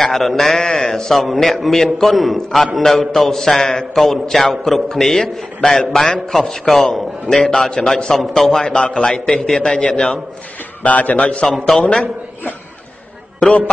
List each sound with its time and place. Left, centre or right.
0.0 s a man's voice: centre
0.6 s a man's voice: centre
1.1 s a man's voice: centre
8.6 s a man's voice: left
10.8 s a man's voice: left
11.7 s a man's voice: centre